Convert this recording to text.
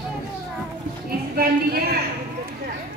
Isbandia.